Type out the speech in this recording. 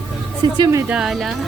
Seçemedi hala.